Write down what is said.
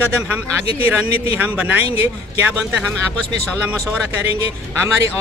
कदम हम आगे की रणनीति हम बनाएंगे, क्या बनता है हम आपस में सलाह मशवरा करेंगे। हमारी।